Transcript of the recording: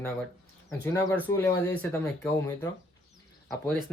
જુનાગઢ. અને જુનાગઢ શું લેવા જાય છે તમને કહું મિત્રો. આ પોલીસના.